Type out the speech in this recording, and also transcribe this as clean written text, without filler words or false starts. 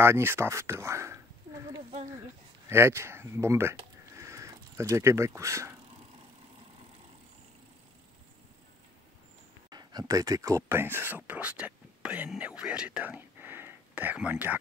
Parádní stav, ty vole. Nebudu brzdit. Jeď, bomby. To je JK Bajkus. A tady ty klopenice jsou prostě úplně neuvěřitelný. To je jak manťák.